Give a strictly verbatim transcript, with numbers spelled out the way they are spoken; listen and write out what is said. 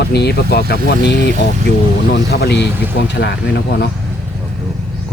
วดนี้ประกอบกับงวดนี้ออกอยู่นนทบุรีอยู่กองฉลากด้วยนะพ่อเนาะ ออกอยู่